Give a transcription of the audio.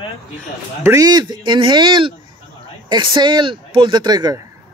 Breathe, inhale, exhale, pull the trigger.